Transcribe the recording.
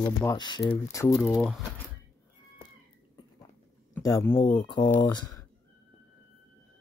Box Chevy, two-door. Got more cars.